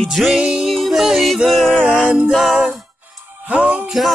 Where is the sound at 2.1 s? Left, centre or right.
Centre.